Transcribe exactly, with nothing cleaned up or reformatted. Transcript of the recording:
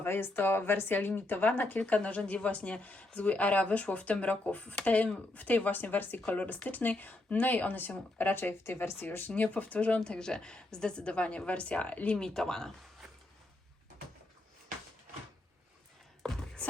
Jest to wersja limitowana, kilka narzędzi właśnie z We Are wyszło w tym roku w tej, w tej właśnie wersji kolorystycznej, no i one się raczej w tej wersji już nie powtórzą, także zdecydowanie wersja limitowana.